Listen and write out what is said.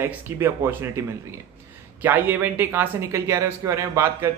की भी अपॉर्चुनिटी मिल रही है। क्या ये इवेंट है, कहाँ से निकल के आ रहा है, उसके बारे में बात करते।